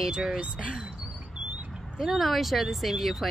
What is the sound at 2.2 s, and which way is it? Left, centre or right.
Speech, centre.